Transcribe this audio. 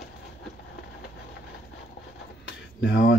Now I